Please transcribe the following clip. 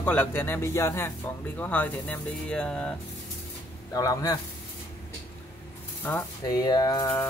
Có lực thì anh em đi trên ha, còn đi có hơi thì anh em đi đầu lòng ha. Đó thì.